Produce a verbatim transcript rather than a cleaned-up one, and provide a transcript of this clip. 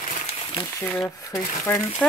Can see we have three friends there.